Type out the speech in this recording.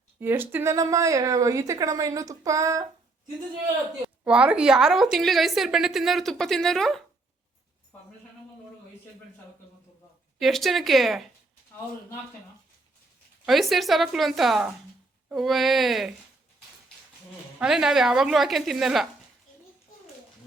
ಎಷ್ಟು ತಿನ್ನನಮ್ಮ? ಐತೆ ಕಣಮ್ಮ ಇನ್ನೂ ತುಪ್ಪ. ವಾರಕ್ಕೆ ಯಾರೋ ತಿಂಗ್ಳಿಗೆ 5 ಸೇರು ಬೆಣ್ಣೆ ತಿನ್ನೋರು, ತುಪ್ಪ ತಿನ್ನೋರು. ಎಷ್ಟು ಜನಕ್ಕೆ? ಅವರು ನಾಲ್ಕು ಜನ. 5 ಸೇರು ಸಾಲಕ್ಲು ಅಂತ. ಓವೇ, ಅಂದರೆ ನಾವು ಯಾವಾಗಲೂ ಹಾಕ್ಯಂಡು ತಿನ್ನಲ್ಲ.